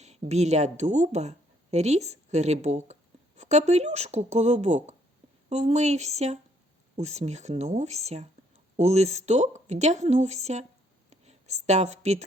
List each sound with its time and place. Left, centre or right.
0.0 s a woman's voice: right